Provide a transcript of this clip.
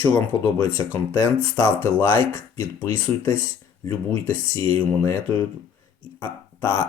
Якщо вам подобається контент, ставте лайк, підписуйтесь, любуйтесь цією монетою та